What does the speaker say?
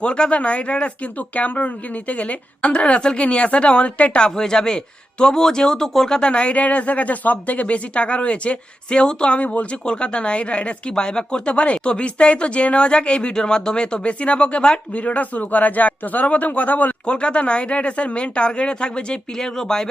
Kolkata night Riders কিন্তু ক্যামেরনকে নিতে গেলে আন্দ্রে রাসেলকে নিয়ে আসাটা অনেকটাই টাফ হয়ে যাবে। তবুও যেহেতু কলকাতা নাইট রাইডার্সের কাছে সব থেকে বেশি টাকা রয়েছে, সেহেতু আমি বলছি কলকাতা নাইট রাইডার্স কি বাইব্যাক করতে পারে? তো বিস্তারিত জেনে নেওয়া যাক এই ভিডিওর মাধ্যমে। তো বেশি না বকে ভাট, ভিডিওটা শুরু করা যাক। তো সর্বপ্রথম কথা বল, কলকাতা নাইট রাইডার্সের মেন টার্গেটে থাকবে যে প্লেয়ারগুলো বাইব্যাক।